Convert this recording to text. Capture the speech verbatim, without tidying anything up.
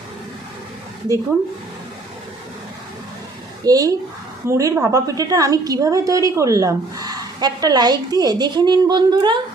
দেখুন, এই মুড়ির ভাপা পিঠেটা আমি কিভাবে তৈরি করলাম, একটা লাইক দিয়ে দেখে নিন বন্ধুরা।